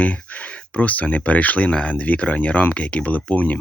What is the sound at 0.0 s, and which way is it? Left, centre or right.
Speech, left.